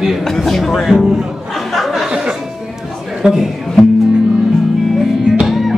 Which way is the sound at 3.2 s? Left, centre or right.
Centre.